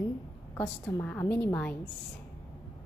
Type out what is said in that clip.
Customize, minimize.